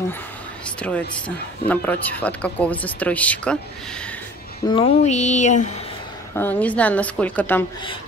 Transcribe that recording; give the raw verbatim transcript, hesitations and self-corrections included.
Строится напротив от какого застройщика. Ну и не знаю, насколько там.